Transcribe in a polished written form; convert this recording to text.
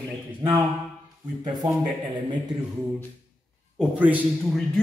Matrix. Now we perform the elementary rule operation to reduce.